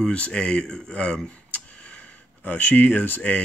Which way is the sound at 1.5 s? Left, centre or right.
Left.